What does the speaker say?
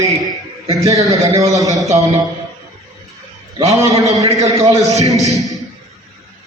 ప్రత్యేకంగా ధన్యవాదాలు తెలుపుతా ఉన్నాం. Ramagundam medical college SIMS.